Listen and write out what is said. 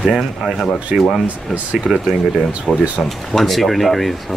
Then I have actually one secret ingredient for this one. One secret ingredient.